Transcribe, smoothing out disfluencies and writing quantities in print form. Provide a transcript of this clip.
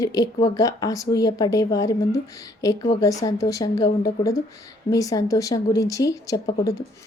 ఎక్కువగా అసూయ పడే వారి ముందు ఎక్కువగా సంతోషంగా ఉండకూడదు. మీ సంతోషం గురించి చెప్పకూడదు.